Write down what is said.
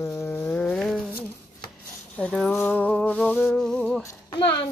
Mom.